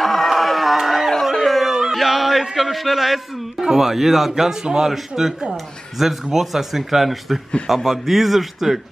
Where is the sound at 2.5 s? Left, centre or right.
Centre.